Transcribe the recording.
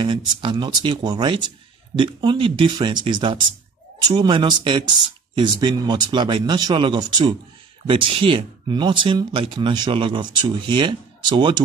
Are not equal, right? The only difference is that 2 minus x is being multiplied by natural log of 2, but here, nothing like natural log of 2 here. So what do